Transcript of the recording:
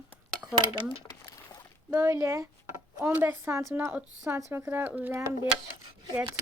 Koydum. Böyle 15 santimden 30 santime kadar uzayan bir jet.